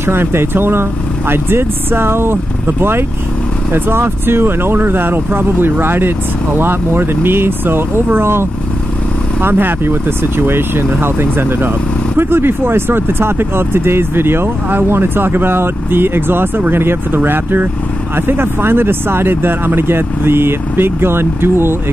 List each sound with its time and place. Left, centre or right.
0.0 s speech: right